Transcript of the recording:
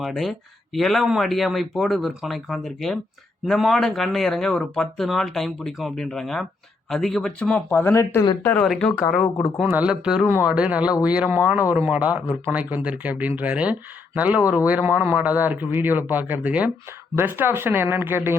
மாடு இளம் அடியமைப்போடு விற்பனைக்கு வந்திருக்கு. இந்த மாடும் கண்ணு இறங்க ஒரு 10 நாள் டைம் பிடிக்கும் அப்படின்றாங்க. அதிகபட்சமாக 18 லிட்டர் வரைக்கும் கறவை கொடுக்கும். நல்ல பெருமாடு, நல்ல உயரமான ஒரு மாடாக விற்பனைக்கு வந்திருக்கு அப்படின்றாரு. நல்ல ஒரு உயரமான மாடாக தான் இருக்குது வீடியோவில் பார்க்குறதுக்கு. பெஸ்ட் ஆப்ஷன் என்னன்னு கேட்டிங்கன்னா.